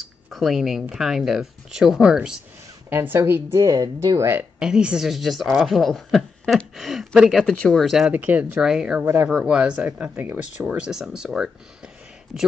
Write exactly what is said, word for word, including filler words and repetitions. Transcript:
cleaning kind of chores. And so he did do it. And he says it was just awful. But he got the chores out of the kids, right? Or whatever it was. I, I think it was chores of some sort.